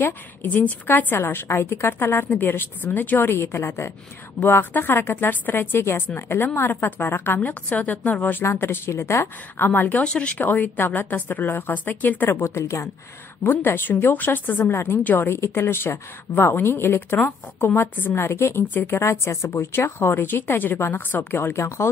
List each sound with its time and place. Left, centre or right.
0.0 s a woman's voice: left
9.7 s a woman's voice: left
12.3 s a woman's voice: left
13.4 s a woman's voice: left